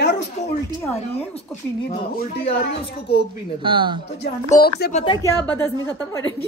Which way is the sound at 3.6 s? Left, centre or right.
Centre.